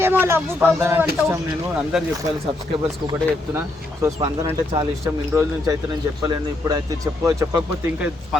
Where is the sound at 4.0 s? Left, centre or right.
Centre.